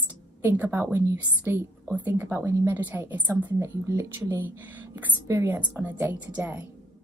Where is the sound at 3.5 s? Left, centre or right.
Right.